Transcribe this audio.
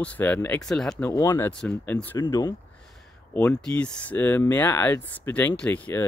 Loswerden. Exel hat eine Ohrenentzündung und die ist mehr als bedenklich.